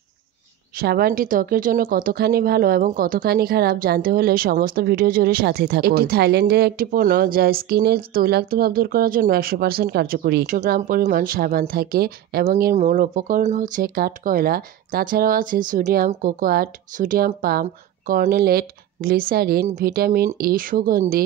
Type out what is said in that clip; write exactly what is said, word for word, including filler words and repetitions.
সাবানটি ত্বকের জন্য কতখানি ভালো এবং কতখানি খারাপ জানতে হলে সমস্ত ভিডিও জুড়ে সাথে থাকুন। এটি থাইল্যান্ডের একটি পণ্য যা স্কিনের তৈলাক্ত ভাব দূর করার জন্য একশো পার্সেন্ট কার্যকরী। একশো গ্রাম পরিমাণ সাবান থাকে এবং এর মূল উপকরণ হচ্ছে কাঠকয়লা। তাছাড়াও আছে sodium cocoate, sodium palm, cornelate, glycerin, vitamin E, সুগন্ধি।